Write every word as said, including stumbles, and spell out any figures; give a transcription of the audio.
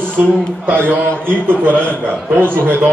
Sul, Taió, Ituporanga, Pouso Redondo.